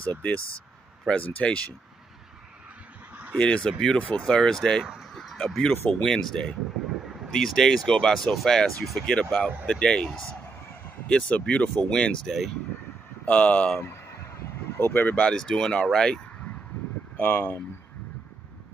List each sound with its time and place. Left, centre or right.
0.0 s speech: left
3.3 s speech: centre
5.1 s a sound: centre
5.7 s speech: left
6.0 s speech: centre
13.2 s speech: left
13.7 s fowl: left
15.1 s speech: centre
17.2 s speech: left